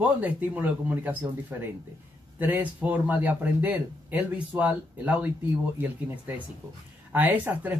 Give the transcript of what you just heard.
Responde a estímulos de comunicación diferentes. Tres formas de aprender: el visual, el auditivo y el kinestésico. A esas tres